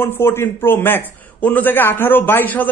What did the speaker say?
14 Pro Max অন্য জায়গায় 18-22 হাজার।